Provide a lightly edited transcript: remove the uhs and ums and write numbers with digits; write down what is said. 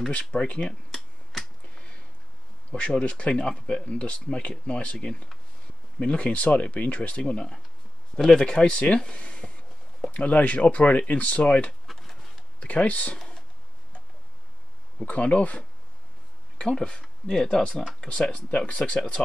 Risk breaking it. Or shall I just clean it up a bit and just make it nice again? I mean, looking inside it'd be interesting, wouldn't it? The leather case here allows you to operate it inside the case. Well, kind of. Kind of. Yeah, it does, doesn't it? Because that sticks out the top.